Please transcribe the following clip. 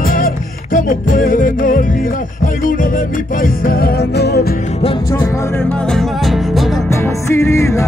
¿Cómo pueden olvidar a alguno de mis paisanos? Rancho, padre, madre, hermano, con tanta facilidad.